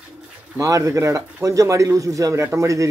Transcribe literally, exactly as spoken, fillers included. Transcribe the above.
மாடு இருக்கிற இடம் கொஞ்சம் மடி லூசு சாமி, ரெட்டை மடி தெரியும்.